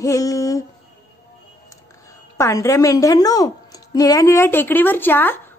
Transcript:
Hill. पांढऱ्या मेंढ्यांनो, निळ्या निळ्या टेकडीवरच्या.